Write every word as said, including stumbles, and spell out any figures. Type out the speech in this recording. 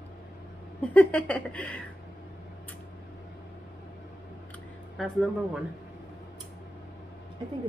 That's number one. I think.